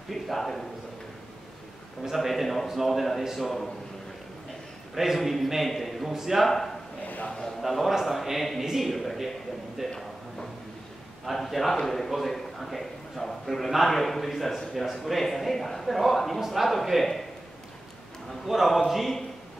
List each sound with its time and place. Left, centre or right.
0.1 s a man's voice: centre
2.1 s a man's voice: centre
4.9 s a man's voice: centre
6.1 s speech: centre
6.4 s a man's voice: centre
11.3 s a man's voice: centre
18.4 s a man's voice: centre